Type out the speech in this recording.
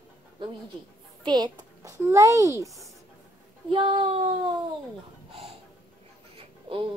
Luigi, fifth place. Yo!